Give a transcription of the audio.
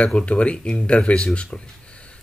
করতে পারি interface use করে।